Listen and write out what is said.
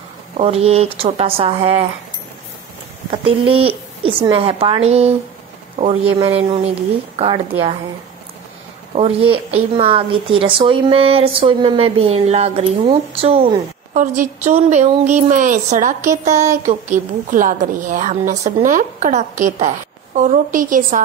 और ये एक छोटा सा है पतीली, इसमें है पानी और ये मैंने नूनी घी काढ़ दिया है। और ये मैं आ गई थी रसोई में। रसोई में मैं भेण लाग रही हूँ चून। और जी चून भेऊंगी मैं सड़ाके तै, क्योंकि भूख लाग रही है हमने सबने कड़ाके तै। और रोटी के साथ।